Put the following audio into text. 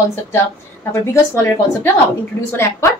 কনসেপ্টটা, তারপর বিগার স্মলের কনসেপ্টটা ইন্ট্রোডিউস মানে এক পার্ট।